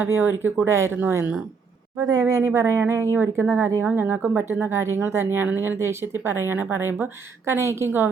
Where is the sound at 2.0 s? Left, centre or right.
Right.